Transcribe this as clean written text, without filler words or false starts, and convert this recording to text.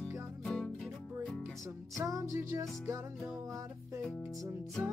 Gotta make it or break it. Sometimes you just gotta know how to fake it. Sometimes.